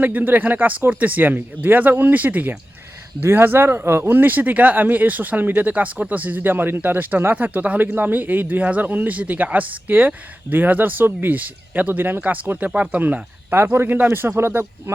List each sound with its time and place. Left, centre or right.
0.0 s speech: right